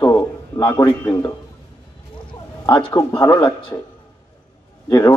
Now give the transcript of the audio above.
নাগরিকবৃন্দ, আজ খুব ভালো লাগছে যে।